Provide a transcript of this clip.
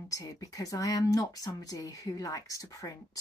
Because I am not somebody who likes to print.